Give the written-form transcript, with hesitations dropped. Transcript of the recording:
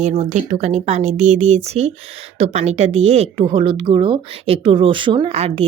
এর মধ্যে একটুখানি পানি দিয়ে দিয়েছি। তো পানিটা দিয়ে একটু হলুদ গুঁড়ো, একটু রসুন আর দিয়ে